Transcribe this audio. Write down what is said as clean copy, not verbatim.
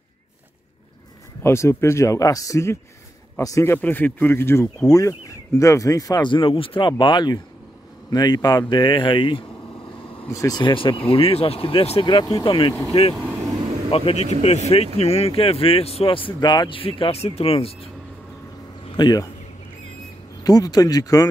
Olha o seu peso de água. Assim que a prefeitura aqui de Urucuia ainda vem fazendo alguns trabalhos, né, aí para a DR aí. Não sei se recebe por isso, acho que deve ser gratuitamente, porque eu acredito que prefeito nenhum não quer ver sua cidade ficar sem trânsito. Aí, ó. Tudo está indicando.